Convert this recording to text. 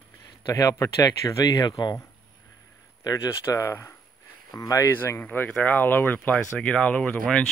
to help protect your vehicle. They're just amazing. Look, they're all over the place. They get all over the windshield.